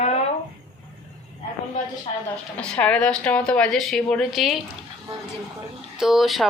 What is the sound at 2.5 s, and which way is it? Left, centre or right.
A woman's voice, centre.